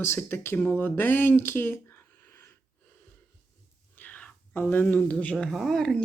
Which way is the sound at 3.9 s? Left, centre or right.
Left.